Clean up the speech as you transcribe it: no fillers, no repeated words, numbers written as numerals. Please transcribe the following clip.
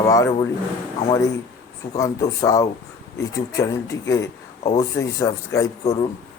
আবার বলি, আমার এই সুকান্ত সাউ ইউটিউব চ্যানেলটিকে অবশ্যই সাবস্ক্রাইব করুন।